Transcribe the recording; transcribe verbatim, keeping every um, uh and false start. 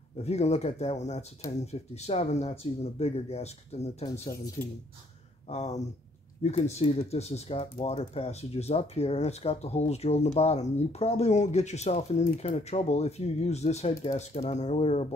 If you can look at that one, that's a ten fifty-seven. That's even a bigger gasket than the ten seventeen. Um, you can see that this has got water passages up here, and it's got the holes drilled in the bottom. You probably won't get yourself in any kind of trouble if you use this head gasket on an earlier